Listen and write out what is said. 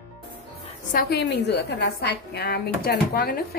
Sau khi mình rửa thật là sạch, mình trần qua cái nước.